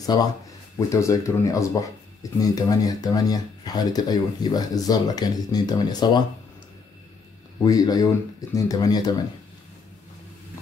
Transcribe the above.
7، والتوزيع الإلكتروني أصبح 2 8 8 في حالة الأيون. يبقى الذرة كانت 2 8 7 والأيون 2 8 8.